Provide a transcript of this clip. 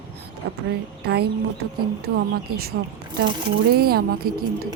তারপরে টাইম মতো কিন্তু আমাকে সবটা করে আমাকে কিন্তু।